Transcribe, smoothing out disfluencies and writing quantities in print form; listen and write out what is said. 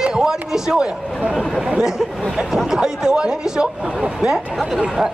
終わりにしようや。ね、書いて終わりにしよう。ね。